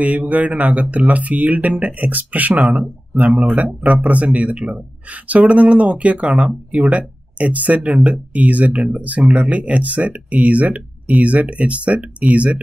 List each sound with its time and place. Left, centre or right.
0.0 s speech: right